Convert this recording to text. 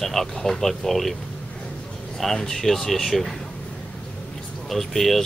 Alcohol by volume. And here's the issue. Those beers